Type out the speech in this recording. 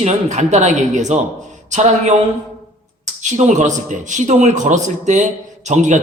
는 간단하게 얘기해서 차량용 시동을 걸었을 때 전기가